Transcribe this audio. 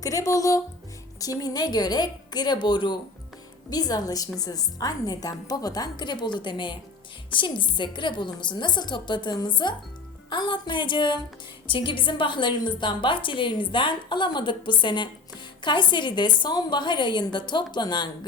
Grebolu, kimine göre greboru. Biz alışmışız anneden babadan grebolu demeye. Şimdi size grebolumuzu nasıl topladığımızı anlatmayacağım. Çünkü bizim bağlarımızdan, bahçelerimizden alamadık bu sene. Kayseri'de sonbahar ayında toplanan